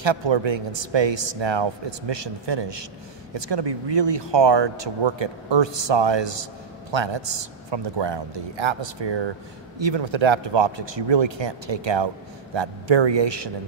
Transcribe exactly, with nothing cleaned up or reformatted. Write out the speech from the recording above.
Kepler being in space now, its mission finished, it's gonna be really hard to work at Earth-size planets from the ground. The atmosphere, even with adaptive optics, you really can't take out that variation in